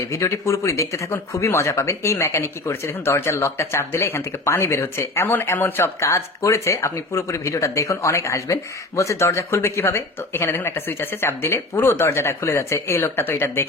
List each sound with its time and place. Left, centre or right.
0.1 s speech: left